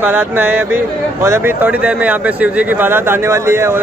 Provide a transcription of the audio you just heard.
बारात में आए अभी, और अभी थोड़ी देर में यहाँ पे शिव जी की बारात आने वाली है। और।